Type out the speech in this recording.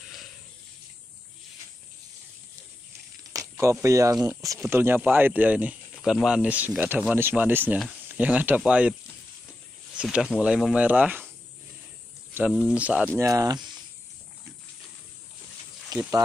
Kopi yang sebetulnya pahit ya ini, bukan manis, nggak ada manis-manisnya, yang ada pahit. Sudah mulai memerah dan saatnya kita.